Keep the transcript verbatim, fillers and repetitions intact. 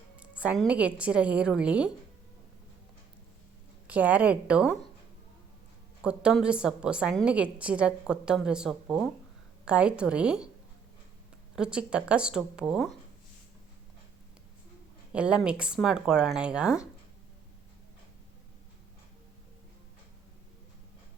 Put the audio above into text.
ಸಣ್ಣಗೆ ಹೆಚ್ಚಿರೋ ಈರುಳ್ಳಿ, ಕ್ಯಾರೆಟು, ಕೊತ್ತಂಬರಿ ಸೊಪ್ಪು, ಸಣ್ಣಗೆ ಹೆಚ್ಚಿರೋ ಕೊತ್ತಂಬರಿ ಸೊಪ್ಪು, ಕಾಯಿ ತುರಿ, ರುಚಿಗೆ ತಕ್ಕಷ್ಟು ಉಪ್ಪು ಎಲ್ಲ ಮಿಕ್ಸ್ ಮಾಡ್ಕೊಳ್ಳೋಣ ಈಗ.